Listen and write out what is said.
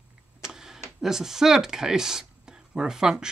There's a third case where a function